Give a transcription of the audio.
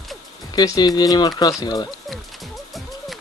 Questi di Animal Crossing, vabbè.